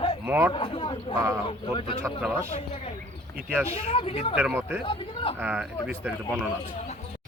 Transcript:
মঠ বা বৌদ্ধ ছাত্রাবাস। ইতিহাসবিদদের মতে এটা বিস্তারিত বর্ণনা আছে।